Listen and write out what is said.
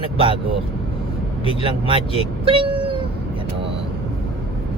Nagbago. Biglang magic. Kling! Ganon.